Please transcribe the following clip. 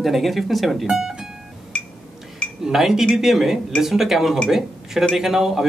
Then again 15 17। 90 BPM এ লেসনটা কেমন হবে সেটা দেখে নাও। আমি।